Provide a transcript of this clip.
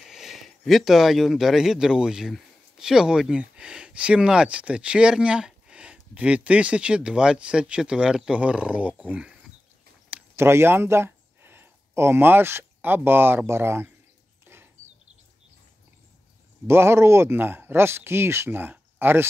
Вітаю, дорогі друзі! Сьогодні 17 червня 2024 року. Троянда Омаж а Барбара. Благородна, розкішна,